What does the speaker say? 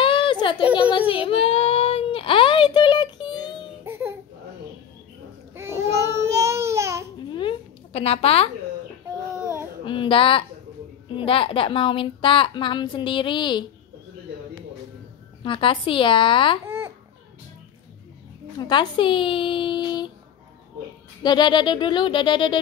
Satunya masih banyak. Ah, itu lagi. Kenapa? Enggak mau minta, maam sendiri. Makasih ya. Makasih. Dadah, dadah dulu, dadah, dadah.